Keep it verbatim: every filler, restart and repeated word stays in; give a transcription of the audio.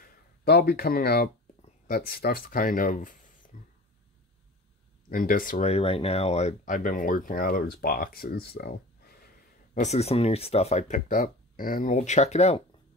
That'll be coming up. That stuff's kind of in disarray right now. I've, I've been working out of those boxes, so this is some new stuff I picked up, and we'll check it out.